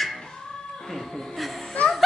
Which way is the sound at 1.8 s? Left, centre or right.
Left.